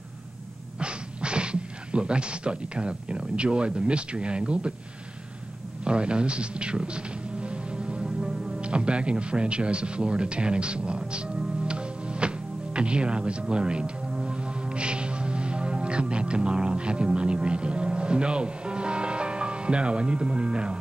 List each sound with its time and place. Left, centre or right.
0.7 s speech: right
5.9 s music: right